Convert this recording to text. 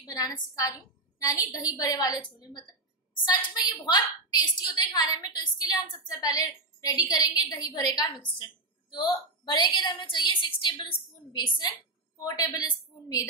बनाना सिखा रही हूँ, यानी दही बड़े वाले छोले। मतलब सच में ये बहुत टेस्टी होते हैं खाने में। तो इसके लिए हम सबसे पहले रेडी करेंगे दही बड़े का मिक्सचर। तो बड़े के लिए हमें चाहिए 6 टेबल स्पून बेसन, 4 टेबल स्पून मैदा।